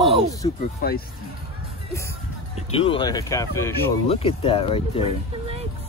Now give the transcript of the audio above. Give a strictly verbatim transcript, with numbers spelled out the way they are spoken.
Oh, super feisty. You do look like a catfish. Yo, look at that right there.